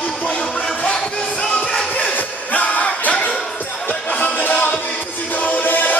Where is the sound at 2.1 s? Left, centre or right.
Left.